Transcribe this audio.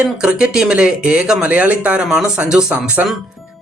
Cricket ടീമിലെ ഏക മലയാളി താരമാണ് സഞ്ജു സാംസൺ.